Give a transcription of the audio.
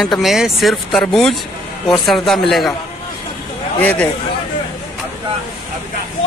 में सिर्फ तरबूज और सरदा मिलेगा। ये देख।